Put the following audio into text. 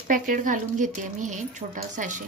Packet घालून घेते मी हे छोटा सॅशे.